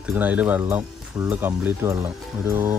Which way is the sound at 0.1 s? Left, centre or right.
Centre.